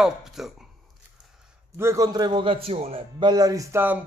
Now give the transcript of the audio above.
Opt 2 contro evocazione, bella ristampa.